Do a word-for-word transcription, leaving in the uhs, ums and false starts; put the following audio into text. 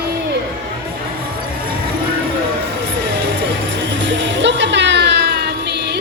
ตุ๊กตาหมี